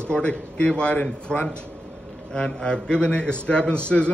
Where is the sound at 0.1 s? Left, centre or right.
Left.